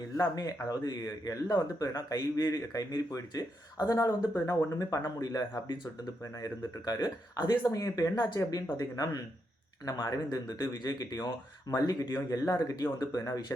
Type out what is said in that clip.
எல்லாமே அதாவது எல்லாம் வந்து பார்த்தீங்கன்னா கைமீறி போயிடுச்சு. அதனால வந்து பார்த்தீங்கன்னா ஒண்ணுமே பண்ண முடியல அப்படின்னு சொல்லிட்டு வந்து பார்த்தீங்கன்னா இருந்துட்டு இருக்காரு. அதே சமயம் இப்போ என்னாச்சு அப்படின்னு பார்த்தீங்கன்னா, நம்ம அரவிந்த் இருந்துட்டு விஜய் கிட்டயும், மல்லிகிட்டயும் எல்லாருக்கிட்டையும் வந்து பார்த்தீங்கன்னா விஷயத்த